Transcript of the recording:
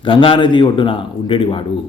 గంగానది ఒడ్డున ఉండేటివాడు.